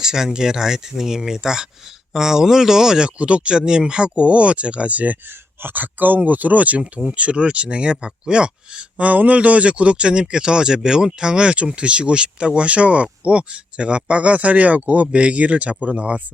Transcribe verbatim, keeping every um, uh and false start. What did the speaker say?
시간계 라이트닝입니다. 아, 오늘도 이제 구독자님하고 제가 이제 가까운 곳으로 지금 동출을 진행해 봤고요. 아, 오늘도 이제 구독자님께서 이제 매운탕을 좀 드시고 싶다고 하셔갖고 제가 빠가사리하고 메기를 잡으러 나왔습니다.